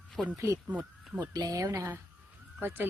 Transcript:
ผลผลิตหมดแล้วนะคะ ก็จะ